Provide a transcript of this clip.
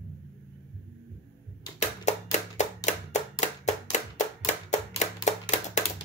(no speech)